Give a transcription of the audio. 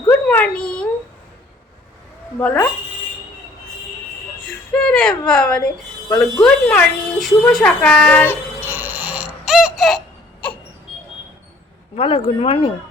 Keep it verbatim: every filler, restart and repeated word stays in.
Good morning বলো। রে বাবা রে, বলো গুড মর্নিং, শুভ সকাল বলো, গুড মর্নিং।